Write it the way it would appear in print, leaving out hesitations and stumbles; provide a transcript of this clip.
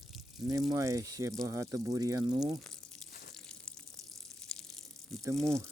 Немає ще багато бур'яну. І тому